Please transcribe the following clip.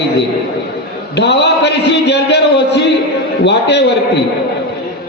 पाहिजे. धावा करीशी जर्जर होशी वाटेवरती.